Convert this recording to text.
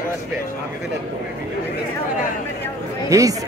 He's